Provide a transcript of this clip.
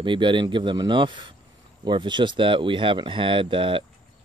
Maybe I didn't give them enough, or if it's just that we haven't had that